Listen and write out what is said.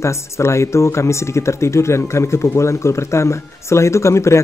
Setelah itu kami sedikit tertidur dan kami kebobolan gol pertama. Setelah itu kami bereaksi.